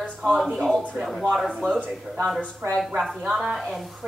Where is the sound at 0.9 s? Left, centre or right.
Centre.